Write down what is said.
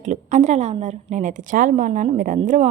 అందరూ ఎలా ఉన్నారు? నేనైతే చాలా బాగున్నాను. మీరు అందరూ.